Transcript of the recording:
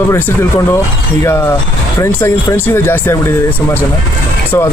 ಒಬ್ಬರು ಹೆಸರು ತಿಳ್ಕೊಂಡು ಈಗ ಫ್ರೆಂಡ್ಸ್ ಆಗಿ ಫ್ರೆಂಡ್ಸ್ಗಿಂತ ಜಾಸ್ತಿ ಆಗ್ಬಿಟ್ಟಿದ್ದೀವಿ ಸುಮಾರು ಜನ. ಸೊ ಅದು.